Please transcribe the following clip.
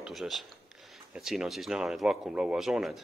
Ulatuses. Et siin on siis näha need vaakumlauasooned.